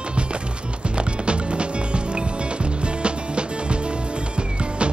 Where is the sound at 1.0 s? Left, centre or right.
Right.